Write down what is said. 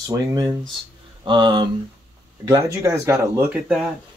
Swingmans. Glad you guys got a look at that.